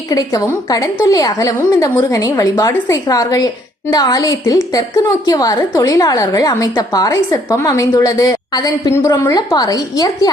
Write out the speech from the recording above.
கிடைக்கவும் கடன் தொல்லை அகலவும் இந்த முருகனை வழிபாடு செய்கிறார்கள். இந்த ஆலயத்தில் தெற்கு நோக்கியவாறு தொழிலாளர்கள் அமைத்த பாறை சிற்பம் அமைந்துள்ளது. அதன் பின்புறமுள்ள பாறை இயற்கை.